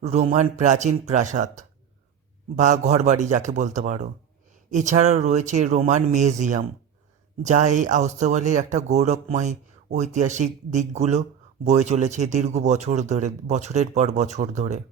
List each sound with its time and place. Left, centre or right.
0.0 s speech: right